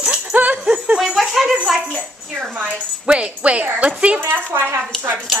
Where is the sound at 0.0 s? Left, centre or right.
Right.